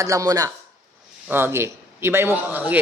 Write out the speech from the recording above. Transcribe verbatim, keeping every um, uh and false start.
Lang muna. Okay. Ibay mo. Okay.